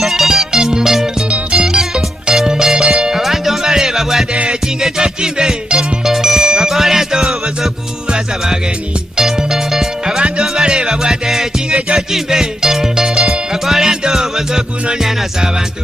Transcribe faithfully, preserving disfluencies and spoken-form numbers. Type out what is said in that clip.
Abantu mbale babwate chingecho chimbe bakoleto bosoku basabageni. Abantu mbale babwate chingecho chimbe bakoleto bosoku nonyana sabantu.